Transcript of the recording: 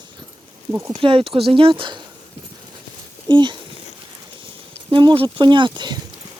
Бо купляють козенят і не можуть поняти.